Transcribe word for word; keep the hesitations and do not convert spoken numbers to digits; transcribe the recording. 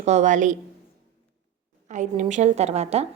కోవాలి. ఐదు నిమిషాల తర్వాత.